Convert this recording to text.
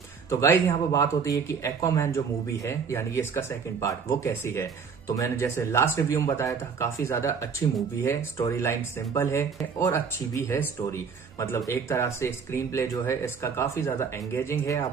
तो गाइज यहाँ पर बात होती है कि एक्वामैन जो मूवी है यानी कि इसका सेकंड पार्ट वो कैसी है। तो मैंने जैसे लास्ट रिव्यू में बताया था, काफी ज्यादा अच्छी मूवी है, story line simple है और अच्छी भी है स्टोरी। मतलब एक तरह से स्क्रीन प्ले जो है इसका काफी ज्यादा एंगेजिंग है। आप